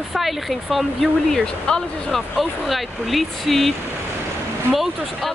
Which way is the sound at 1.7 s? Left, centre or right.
Left.